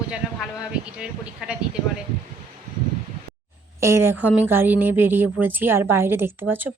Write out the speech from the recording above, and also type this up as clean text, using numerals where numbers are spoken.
ও যেন ভালোভাবে গিটারের পরীক্ষাটা দিতে পারে। এই দেখো আমি গাড়ি নিয়ে বেরিয়ে পড়েছি, আর বাইরে দেখতে পাচ্ছ।